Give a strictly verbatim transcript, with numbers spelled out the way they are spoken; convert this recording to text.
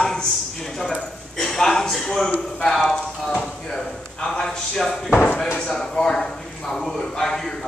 Rocky's, you know, talk about Rocky's quote about, um, you know, I'm like a chef picking tomatoes out of a garden, I'm picking my wood right here.